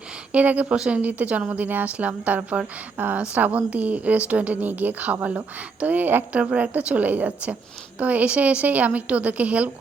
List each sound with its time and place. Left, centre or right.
0.3 s speech: centre